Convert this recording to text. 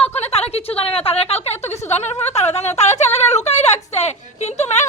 ওখানে তারা কিছু জানে না। তারা কালকে এত কিছু জানার পরে তারা জানে না, তারা ছেলেরা লুকাই রাখছে। কিন্তু।